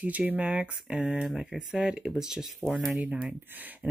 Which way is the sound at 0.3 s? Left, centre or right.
Right.